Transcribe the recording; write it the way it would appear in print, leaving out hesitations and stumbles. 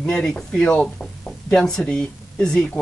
Magnetic field density is equal.